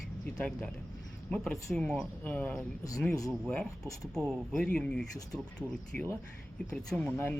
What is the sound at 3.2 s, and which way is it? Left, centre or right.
Speech, centre.